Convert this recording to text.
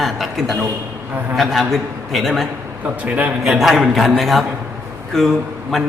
ตัดขึ้นตัดลง อ่าฮะ คำถามคือเทรดได้ไหม ก็เทรดได้เหมือนกัน เทรดได้เหมือนกันนะครับ คือมัน